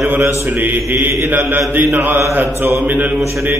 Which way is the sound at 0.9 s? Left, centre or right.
Right.